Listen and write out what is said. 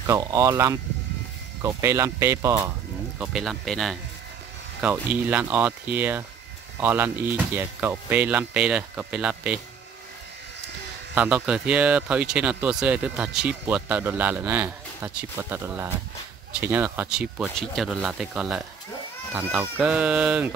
Cầu o lăm cầu p lăm p bò cầu p lăm p này cầu y lan o thia o lan y chỉ cầu p lăm p đây cầu p lăm p. Thằng tao cờ thia thoi trên là tua xưa từ ta chi bùa tờ đô la rồi nè, ta chi bùa tờ đô la chỉ nhớ là khó chi bùa chi cho đô la tới còn lại thằng tao cơn.